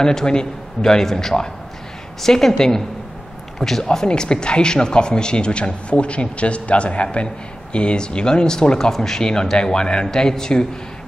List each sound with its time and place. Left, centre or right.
0.0 s a man's voice: centre